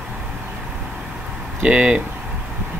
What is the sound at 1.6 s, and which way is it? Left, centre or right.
Speech, right.